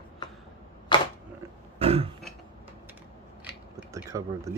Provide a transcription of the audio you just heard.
Put the cover of the